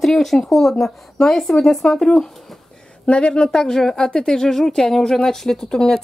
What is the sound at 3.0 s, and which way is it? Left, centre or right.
Speech, left.